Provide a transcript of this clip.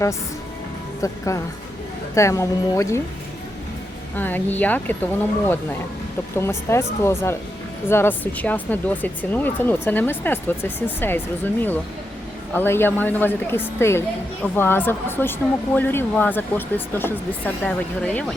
Зараз така тема в моді. А ніяке, то воно модне. Тобто мистецтво зараз сучасне досить цінується. Ну, це не мистецтво, це сінсей, зрозуміло. Але я маю на увазі такий стиль. Ваза в пісочному кольорі, ваза коштує 169 гривень.